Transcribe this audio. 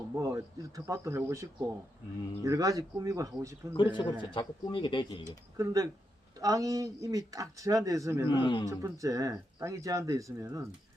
뭐 텃밭도 해보고 싶고 여러 가지 꾸미고 하고 싶은데. 그렇죠, 그렇죠. 자꾸 꾸미게 되지, 이게. 그런데 땅이 이미 딱 제한돼 있으면은 첫 번째 땅이 제한돼 있으면은.